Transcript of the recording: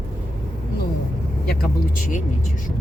Ну, як облучення чи що.